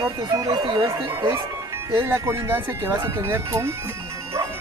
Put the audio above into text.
Norte, sur, este y oeste es la colindancia que vas a tener con.